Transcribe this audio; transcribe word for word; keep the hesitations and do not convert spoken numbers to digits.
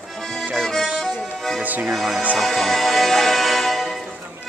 Guy was the singer on his cell phone.